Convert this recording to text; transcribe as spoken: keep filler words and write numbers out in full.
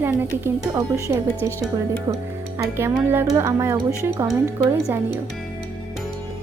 রান্নাটি কিন্তু অবশ্যই একবার চেষ্টা করে দেখো, আর কেমন লাগলো আমায় অবশ্যই কমেন্ট করে জানিও।